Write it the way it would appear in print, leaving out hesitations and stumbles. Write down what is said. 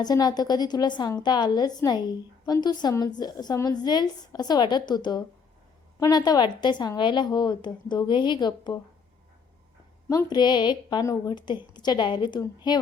माझं नातं कधी तुला सांगता आलंच नाही, पण तू समजेल्स असं वाटत होतं. पण आता वाटतंय सांगायला हवं होतं. दोघेही गप्प. मग प्रिया एक पान उघडते तिच्या डायरीतून. हे.